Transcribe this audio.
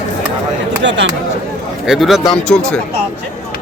দুটো দাম। এই দুটার দাম চলছে।